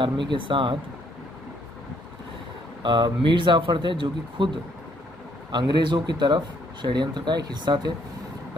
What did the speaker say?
Army के साथ मीर जाफर थे, जो कि खुद अंग्रेज़ों की तरफ षड्यंत्र का एक हिस्सा थे।